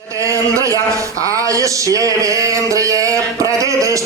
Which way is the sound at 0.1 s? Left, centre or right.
Right.